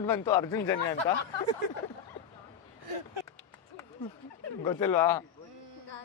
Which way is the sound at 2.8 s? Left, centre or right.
Right.